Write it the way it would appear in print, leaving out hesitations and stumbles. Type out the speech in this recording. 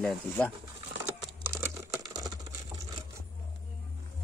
Diba?